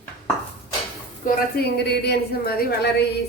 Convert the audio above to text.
കുറച്ച് ഇൻഗ്രീഡിയൻസ് മതി, വളരെ.